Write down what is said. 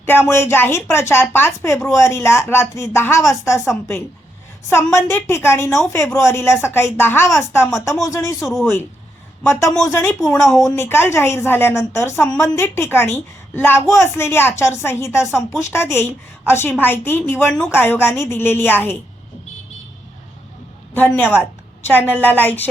त्यामुळे जाहीर प्रचार 5 फेब्रुवारीला रात्री 10 वाजता संपेल. संबंधित ठिकाणी 9 फेब्रुवारीला सकाळी 10 वाजता मतमोजणी सुरू होईल. मतमोजणी पूर्ण होऊन निकाल जाहीर झाल्यानंतर संबंधित ठिकाणी लागू असलेली आचारसंहिता संपुष्टात येईल, अशी माहिती निवडणूक आयोगाने दिलेली आहे. धन्यवाद. चॅनलला लाईक.